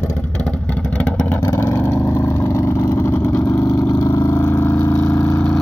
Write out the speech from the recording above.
(no speech)